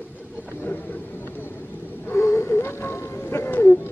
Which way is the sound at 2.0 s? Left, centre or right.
Left.